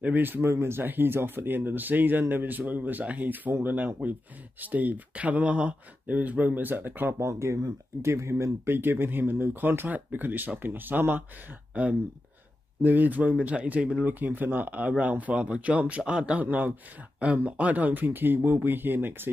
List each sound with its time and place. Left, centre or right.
0.1 s speech: right
0.4 s speech: right
0.8 s speech: right
7.2 s speech: right
8.6 s speech: right
11.7 s speech: right
13.9 s a man's voice: right; by 16.3 s centre
16.3 s speech: right